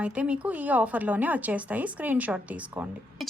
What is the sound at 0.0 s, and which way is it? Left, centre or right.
Speech, centre.